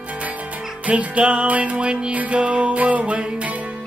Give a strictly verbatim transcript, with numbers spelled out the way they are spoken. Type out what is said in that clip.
'Cause darling, when you go away,